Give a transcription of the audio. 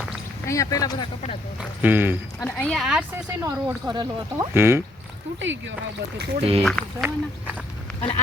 અહીંયા પેલા બધા કપડાં ધોતા. અને અહીંયા આરસીસી નો રોડ કરેલો હતો. તૂટી ગયો હવે, બધું તોડી નાખ્યું, જોવો ને. અને.